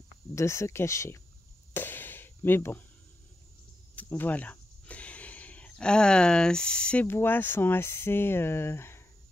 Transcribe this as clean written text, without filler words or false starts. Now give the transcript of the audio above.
De se cacher. Mais bon, voilà. Ces bois sont assez...